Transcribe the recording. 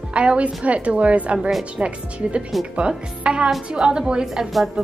I always put Dolores Umbridge next to the pink books. I have To All the Boys I've Loved